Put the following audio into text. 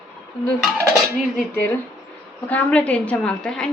ಒಂದು ನೀರು ದಿತ್ತೇರು. ಬೊಕ ಆಮ್ಲೆಟ್ ಎಂಚ ಮಲ್ತೆ.